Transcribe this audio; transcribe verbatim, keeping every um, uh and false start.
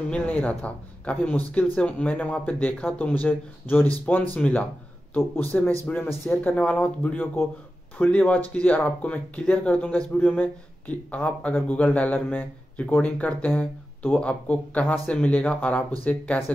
मिल नहीं रहा था। काफ़ी मुश्किल से मैंने वहाँ पे देखा तो मुझे जो रिस्पॉन्स मिला तो उसे मैं इस वीडियो में शेयर करने वाला हूँ। तो वीडियो को फुल्ली वॉच कीजिए और आपको मैं क्लियर कर दूंगा इस वीडियो में कि आप अगर गूगल डायलर में रिकॉर्डिंग करते हैं तो वो आपको कहाँ से मिलेगा और आप उसे कैसे।